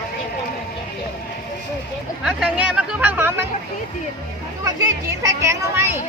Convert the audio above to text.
ผักสะแงะมันคือผักหอม มันคือผักชีจีน คือผักชีจีนใส่แกงหน่อไม้